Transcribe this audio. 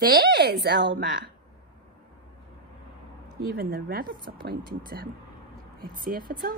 There's Elmer. Even the rabbits are pointing to him. Let's see if it's Elmer.